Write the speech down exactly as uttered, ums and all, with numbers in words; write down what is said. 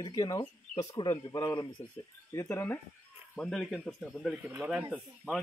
ಇದಕ್ಕೆ ನಾವು ಕಸ್ಕೂಟ ಅಂತೀವಿ, ಪರಾವಲಂಬಿ ಸಸ್ಯ. ಇದೇ ಥರನೇ ಬಂದಳಿಕೆ ಅಂತ ತೋರಿಸ್ತೀನಿ, ಬಂದಳಿಕೆ ಲೊರಾಂತಸ್ ಮಾವಿನ.